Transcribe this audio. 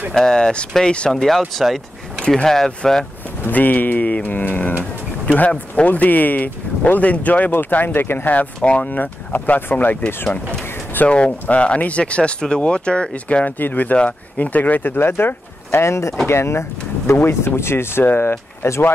space on the outside to have all the enjoyable time they can have on a platform like this one. So an easy access to the water is guaranteed with an integrated ladder, and again the width, which is as wide.